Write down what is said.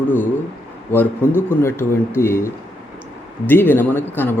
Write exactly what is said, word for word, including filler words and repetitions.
వారు పొందుకున్నటువంటి దీవెన మనకు కనబడుతుంది.